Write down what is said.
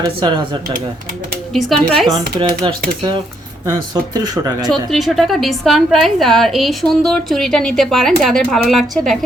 4500 টাকা। Discount price? Discount price আসতেছে 3600 টাকা এটা। 3600 টাকা ডিসকাউন্ট প্রাইস। আর এই সুন্দর চুড়িটা নিতে পারেন যাদের ভালো লাগছে। দেখেন।